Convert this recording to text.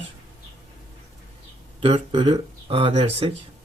4 bölü A dersek.